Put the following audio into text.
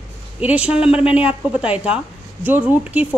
Irrational number मैंने आपको बताया था जो रूट की।